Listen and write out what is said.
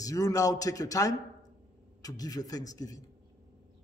You now take your time to give your thanksgiving.